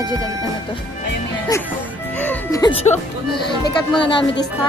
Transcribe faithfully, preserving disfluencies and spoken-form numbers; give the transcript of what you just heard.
Medyo ano to. Medyo, ikat muna namin this time.